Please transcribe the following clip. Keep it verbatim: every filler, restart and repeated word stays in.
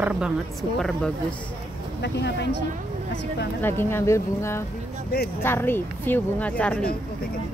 Banget, super bagus. Lagi ngapain sih? Asik banget. Lagi ngambil bunga Charlie, view bunga Charlie.